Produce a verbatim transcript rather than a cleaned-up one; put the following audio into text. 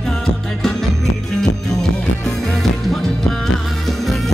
แต่ฉันนั้นมีเธอโตเธอเป็นคนงามเหมือน